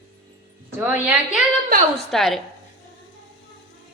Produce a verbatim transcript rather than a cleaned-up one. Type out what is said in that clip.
જો અહીંયા ક્યાં લંબાવું તારે?